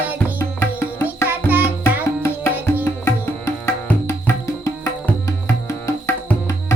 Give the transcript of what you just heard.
ঝিন ঝিন তাতা তাক দিনা ঝিন ঝিন।